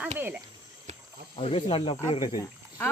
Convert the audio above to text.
வேலை. அது வேஸ்ட் நாட்டில் அப்படியே கிடையாது.